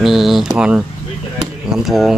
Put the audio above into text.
มีฮอน ลำโพง